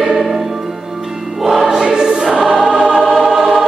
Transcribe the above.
What you sow.